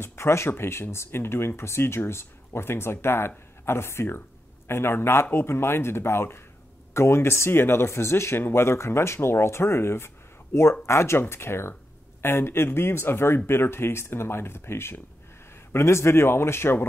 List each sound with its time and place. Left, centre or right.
0.0 s speech: left